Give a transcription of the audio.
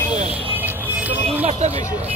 2 মাসটা বেশি।